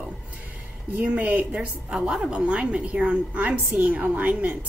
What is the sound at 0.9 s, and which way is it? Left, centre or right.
A woman's voice, right.